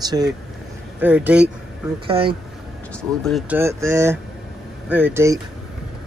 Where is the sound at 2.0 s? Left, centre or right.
Centre.